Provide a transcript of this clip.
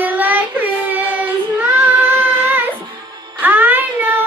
Like Christmas. I know.